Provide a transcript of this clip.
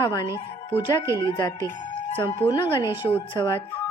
भावाने पूजा केली जाते. संपूर्ण गणेशोत्सवात.